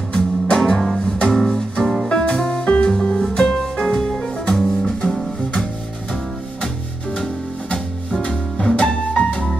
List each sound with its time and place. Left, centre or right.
0.1 s music: centre
2.0 s music: left
7.7 s music: left